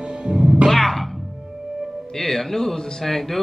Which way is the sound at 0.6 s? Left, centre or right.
Centre.